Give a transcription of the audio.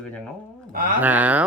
หยังเนาะ หนาว